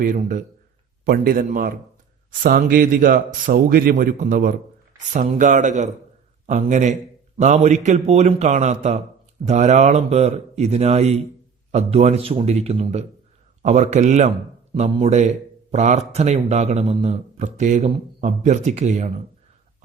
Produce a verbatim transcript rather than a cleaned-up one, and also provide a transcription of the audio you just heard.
പേരുണ്ട്. പണ്ഡിതന്മാർ, സാങ്കേതിക സൗകര്യമൊരുക്കുന്നവർ, സംഘാടകർ, അങ്ങനെ നാം ഒരിക്കൽ പോലും കാണാത്ത ധാരാളം പേർ ഇതിനായി അധ്വാനിച്ചു കൊണ്ടിരിക്കുന്നുണ്ട്. അവർക്കെല്ലാം നമ്മുടെ പ്രാർത്ഥനയുണ്ടാകണമെന്ന് പ്രത്യേകം അഭ്യർത്ഥിക്കുകയാണ്.